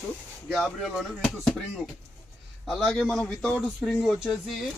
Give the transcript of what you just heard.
గ్యాబ్రియల్లోనే with spring. అలాగే మనం without spring వచ్చేసి.